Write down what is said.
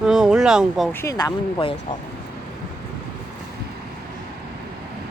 올라온 거 씨 남은 거에서.